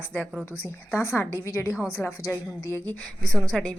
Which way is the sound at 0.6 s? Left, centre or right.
Left.